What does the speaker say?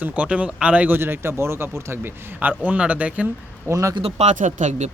Cotton এবং 2.5 গজের একটা বড় কাপড় থাকবে। আর ওড়নাটা দেখেন, ওড়না কিন্তু 5 হাত থাকবে।